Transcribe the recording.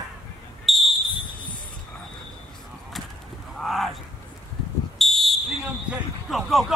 CMJ, go, go, go.